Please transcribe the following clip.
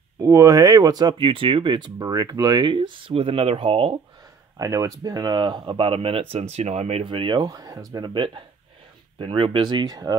Well, hey, what's up, YouTube? It's BrickBlaze with another haul. I know it's been about a minute since, you know, I made a video. It's been a bit. Been real busy.